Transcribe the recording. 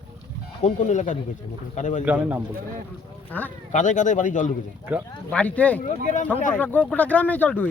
কোন কোন এলাকায় ঢুকেছে? কাদের বাড়ি? গ্রামের নাম বলবেন। হ্যাঁ। কাদের কাদের বাড়ি জল ঢুকেছে? বাড়িতে শঙ্কর গোটা গ্রামে জল ঢুকে।